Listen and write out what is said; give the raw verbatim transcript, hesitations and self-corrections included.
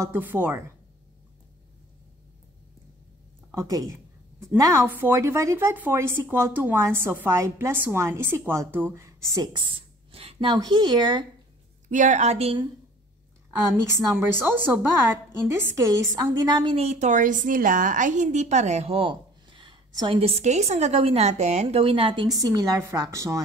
To four. Okay. Now, four divided by four is equal to one, so five plus one is equal to six. Now here, we are adding uh, mixed numbers also, but in this case, ang denominators nila ay hindi pareho. So in this case, ang gagawin natin, gawin nating similar fraction.